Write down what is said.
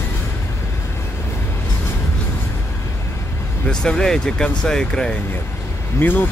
Представляете, конца и края нет. Минуту.